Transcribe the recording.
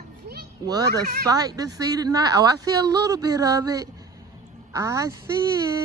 What a sight to see tonight. Oh, I see a little bit of it. I see it.